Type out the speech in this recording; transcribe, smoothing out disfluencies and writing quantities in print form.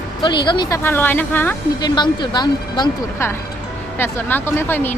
เกาหลีก็มีสะพานลอยนะคะ มีเป็นบางจุดบางจุดค่ะ แต่ส่วนมากก็ไม่ค่อยมี